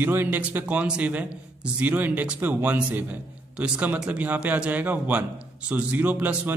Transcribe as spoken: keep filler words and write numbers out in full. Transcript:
Zero index पे कौन save है? जीरो इंडेक्स पे वन सेव है, तो इसका मतलब यहाँ पे आ जाएगा one. So zero plus one.